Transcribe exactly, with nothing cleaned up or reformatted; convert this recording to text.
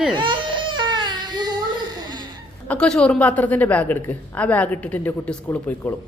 അക്കോ ചോറും പാത്രത്തിന്റെ ബാഗ് എടുക്ക്. ആ ബാഗ് ഇട്ടിട്ട് എന്റെ കുട്ടി സ്കൂളിൽ പോയിക്കോളും.